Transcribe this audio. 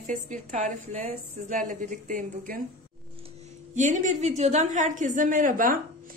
Nefes bir tarifle sizlerle birlikteyim bugün. Yeni bir videodan herkese merhaba.